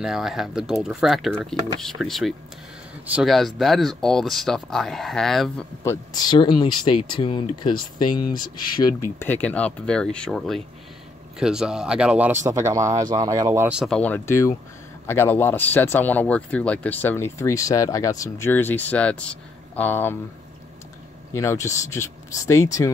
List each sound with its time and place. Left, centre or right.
0.0 s speech: centre
5.9 s speech: centre
21.3 s speech: centre